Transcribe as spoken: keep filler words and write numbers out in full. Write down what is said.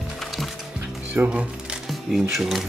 всього іншого.